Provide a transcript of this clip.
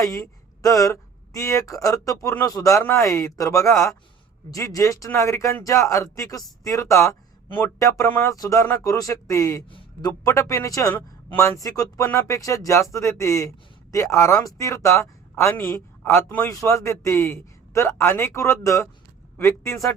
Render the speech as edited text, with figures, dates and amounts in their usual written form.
नाही, तर ती एक अर्थपूर्ण सुधारणा आहे. तर बघा, जी ज्येष्ठ नागरिकांच्या आर्थिक स्थिरता मोठ्या प्रमाणात सुधारणा करू शकते. दुप्पट पेन्शन मासिक उत्पन्नापेक्षा जास्त देते. ते आराम, स्थिरता आणि आत्मविश्वास देते. तर अनेक वृद्ध व्यक्तींसाठी.